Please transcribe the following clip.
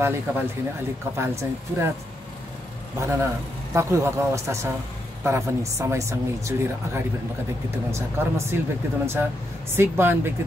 कपालै कपाल थियो भने अहिले कपाल चाहिँ पुरा भन न तक्रो भएको अवस्था छ, तर पनि समयसँगै जोडेर अगाडि बढ्नुभएका व्यक्तित्व हुनुहुन्छ, कर्मशील व्यक्तित्व हुनुहुन्छ, सिपवान व्यक्तित्व।